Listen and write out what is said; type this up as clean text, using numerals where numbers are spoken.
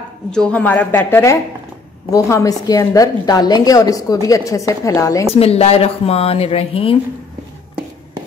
जो हमारा बैटर है वो हम इसके अंदर डालेंगे और इसको भी अच्छे से फैला लेंगे। बिस्मिल्लाहिर्रहमानिर्रहीम।